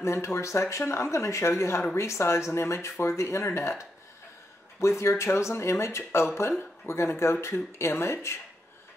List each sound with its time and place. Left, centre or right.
0.0 s speech: left